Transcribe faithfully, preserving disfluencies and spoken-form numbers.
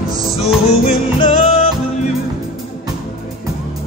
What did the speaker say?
So in love with you.